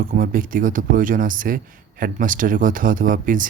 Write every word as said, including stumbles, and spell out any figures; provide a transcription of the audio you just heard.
রকমের ব্যক্তিগত প্রয়োজন আছে, হেডমাস্টারের কথা অথবা প্রিন্সিপাল।